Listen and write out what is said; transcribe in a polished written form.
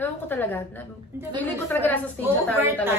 Ewan ko talaga. Feeling ko talaga nasa stage na tayo talaga.